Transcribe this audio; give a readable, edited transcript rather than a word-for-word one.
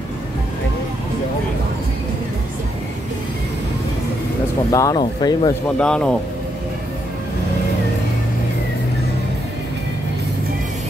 That's McDonald, famous McDonald.